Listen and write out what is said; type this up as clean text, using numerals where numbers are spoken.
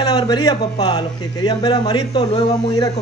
En la barbería, papá, los que querían ver a Marito, luego vamos a ir a